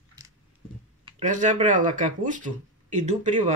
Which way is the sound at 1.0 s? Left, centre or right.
Centre.